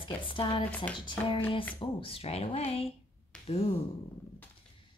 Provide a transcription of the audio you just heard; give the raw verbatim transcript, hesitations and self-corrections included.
Get started, Sagittarius. Oh, straight away. Boom.